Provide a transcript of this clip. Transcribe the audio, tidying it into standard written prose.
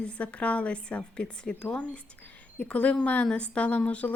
Закралися в підсвідомість, і коли в мене стала можливість.